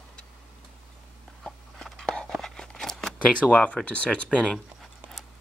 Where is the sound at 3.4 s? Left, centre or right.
Left.